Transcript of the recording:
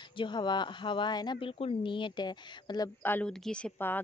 जो हवा है ना, बिल्कुल नीट है, मतलब आलूदगी से पाक।